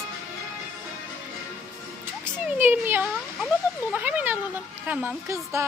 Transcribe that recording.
Çok sevinirim ya. Alalım bunu, hemen alalım. Tamam kızlar.